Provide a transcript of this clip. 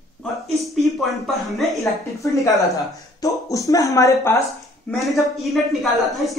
और इस P point पर हमने इलेक्ट्रिक फील्ड निकाला था। तो उसमें हमारे पास, मैंने जब ई नेट निकाला था इसके